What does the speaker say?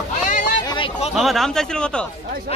মামা দাম চাইছিল কত?